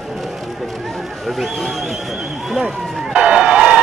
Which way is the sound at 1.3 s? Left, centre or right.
Centre.